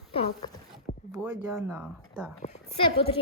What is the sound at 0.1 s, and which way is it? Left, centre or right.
Speech, left.